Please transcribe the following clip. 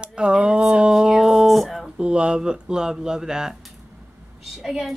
Oh, so cute, so. Love, love, love that. Again,